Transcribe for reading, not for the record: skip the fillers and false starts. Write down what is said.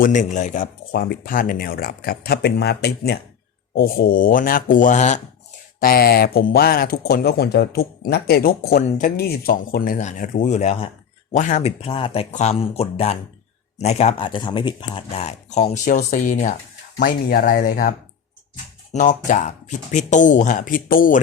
หนึ่งเลยครับ ความผิดพลาดในแนวรับครับ ถ้าเป็นมาติปเนี่ย โอ้โห น่ากลัวฮะ แต่ผมว่านะทุกคนก็ควรจะทุกนักเตะทุกคนทั้ง 22 คนในสนามเนี่ยรู้อยู่แล้วฮะ ว่าห้ามผิดพลาดแต่ความกดดัน นะครับ อาจจะทำให้ผิดพลาดได้ ของเชลซีเนี่ยไม่มีอะไรเลยครับ นอกจากพี่ตู้ฮะพี่ตู้